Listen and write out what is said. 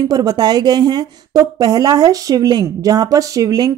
पर बताए गए हैं। तो पहला है शिवलिंग, जहां पर शिवलिंग।